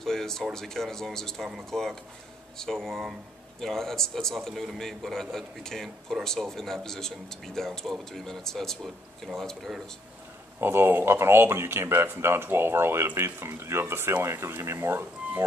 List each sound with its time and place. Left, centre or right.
0.0 s speech: centre
10.6 s speech: right